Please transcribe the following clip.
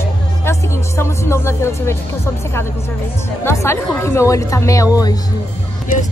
É o seguinte, estamos de novo na fila de sorvete, porque eu sou obcecada com sorvete. Nossa, olha como que meu olho tá mel hoje.